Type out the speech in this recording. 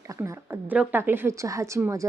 टाकणार. अद्रक टाकल्याशिवाय चहाची मजा.